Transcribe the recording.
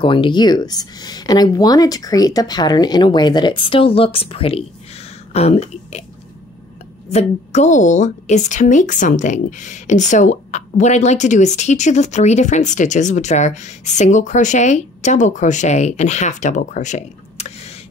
Going to use. And I wanted to create the pattern in a way that it still looks pretty. The goal is to make something. And so what I'd like to do is teach you the three different stitches, which are single crochet, double crochet, and half double crochet.